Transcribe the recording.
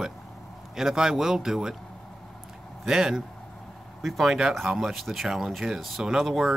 And if I will do it, then we find out how much the challenge is. So in other words,